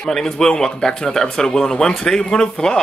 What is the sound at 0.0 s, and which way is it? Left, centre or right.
Speech, centre.